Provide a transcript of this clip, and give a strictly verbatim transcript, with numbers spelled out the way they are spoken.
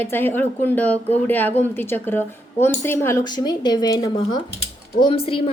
आहे हळकुंड, गवड्या, गोमती चक्र. ओम श्री महालक्ष्मी देव्याय नमः. ओम श्री.